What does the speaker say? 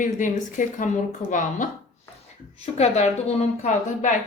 Bildiğimiz kek hamuru kıvamı. Şu kadar da unum kaldı. Belki